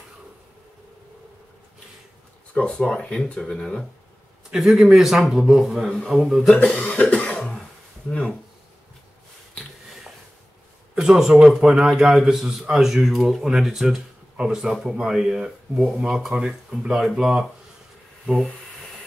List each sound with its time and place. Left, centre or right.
2.8 s speech: centre
4.5 s speech: centre
6.5 s speech: left
7.3 s cough: centre
11.0 s speech: centre